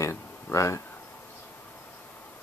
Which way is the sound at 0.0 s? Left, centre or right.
Left.